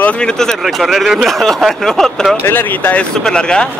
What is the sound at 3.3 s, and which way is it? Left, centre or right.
Speech, centre.